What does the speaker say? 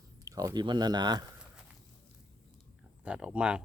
เขาที่มันหนาๆตัดออกมา